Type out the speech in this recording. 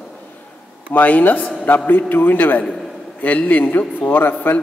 Minus W ടുവിന്റെ value L into 4 FL.